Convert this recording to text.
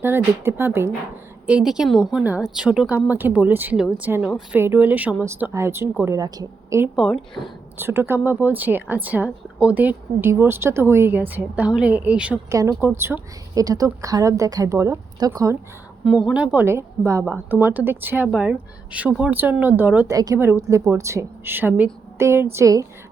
আপনারা দেখতে পাবেন এইদিকে মোহনা ছোট কাম্মাকে বলেছিল যেন ফেয়ারওয়েলের সমস্ত আয়োজন করে রাখে। এরপর ছোট কাম্মা বলছে, আচ্ছা ওদের ডিভোর্সটা তো হয়ে গেছে, তাহলে এইসব কেন করছো, এটা তো খারাপ দেখায় বলো। তখন মোহনা বলে, বাবা তোমার তো দেখছি আবার শুভর জন্য দরদ একেবারে উতলে পড়ছে, স্বামীদের যে।